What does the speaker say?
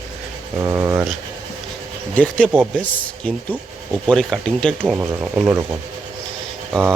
আর দেখতে pop base, কিন্তু উপরে কাটিংটা একটু অন্যরকম।